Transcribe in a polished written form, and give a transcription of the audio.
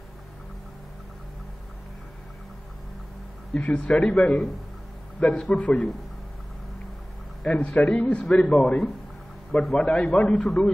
If you study well, that is good for you. And studying is very boring, but what I want you to do